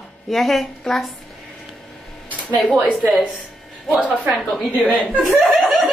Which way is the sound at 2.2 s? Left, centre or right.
Left.